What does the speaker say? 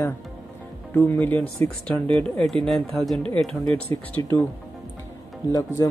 2,689,862. Luxembourg.